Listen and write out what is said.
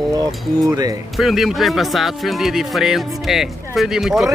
Loucura. Foi um dia muito bem passado, foi um dia diferente, foi um dia muito